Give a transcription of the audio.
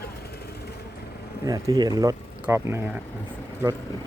เนี่ยที่เห็นรถกอล์ฟนะฮะ รถ